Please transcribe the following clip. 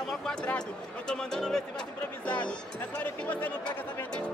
Mó quadrado, eu tô mandando esse verso improvisado. É claro que você não pega essa vertente.